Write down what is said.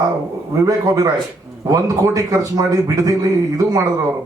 ವಿವೇಕ್ ಒಬೆರಾಯ್ 1 ಕೋಟಿ ಖರ್ಚು ಮಾಡಿ ಬಿಡದಿಲಿ ಇದು ಮಾಡಿದ್ರು ಅವರು.